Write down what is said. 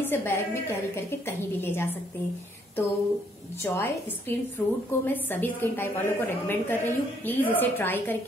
इसे बैग में कैरी करके कहीं भी ले जा सकते हैं। तो Joy skin fruit को मैं सभी स्किन टाइप वालों को रेकमेंड कर रही हूँ, प्लीज इसे ट्राई करके।